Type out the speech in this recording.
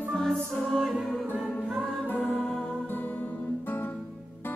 I saw you in heaven.